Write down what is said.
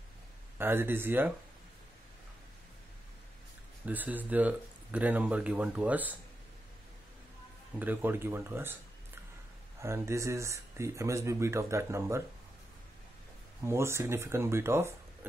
As it is here, this is the gray number given to us, gray code given to us, and this is the MSB bit of that number, most significant bit of